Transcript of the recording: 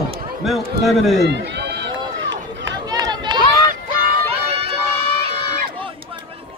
Mount Lebanon.